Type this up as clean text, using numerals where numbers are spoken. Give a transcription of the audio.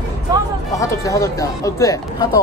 あ、ハト来た、ハト来た。おい、食え。ハト。